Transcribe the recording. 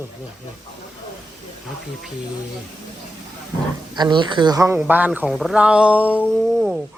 น้องพีพี อันนี้คือห้องบ้านของเรา